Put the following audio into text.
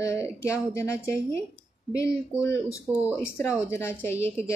क्या हो जाना चाहिए, बिल्कुल उसको इस तरह हो जाना चाहिए कि।